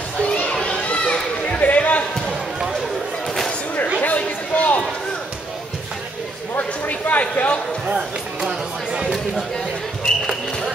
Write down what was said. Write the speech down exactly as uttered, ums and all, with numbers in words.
Think of it, Ava. Sooner. Kelly, get the ball. Mark twenty-five, Kel.